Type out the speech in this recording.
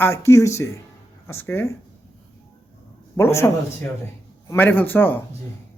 কি হয়েছে আজকে বলো সব। মেরে ফেলছ? জি।